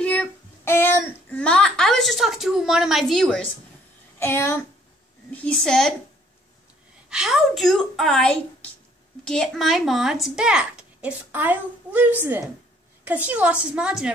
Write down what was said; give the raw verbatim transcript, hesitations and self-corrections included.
Here, and my I was just talking to one of my viewers, and he said, how do I get my mods back if I lose them? Because he lost his mods and